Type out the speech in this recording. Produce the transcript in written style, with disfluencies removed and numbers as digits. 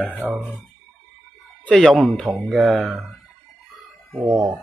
啊，即係有唔同嘅，哇！